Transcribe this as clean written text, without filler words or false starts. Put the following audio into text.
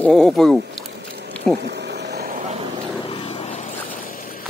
Oh, apa iku?